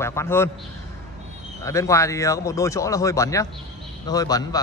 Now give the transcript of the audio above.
Khỏe khoắn hơn. Ở bên ngoài thì có một đôi chỗ là hơi bẩn nhá, nó hơi bẩn và.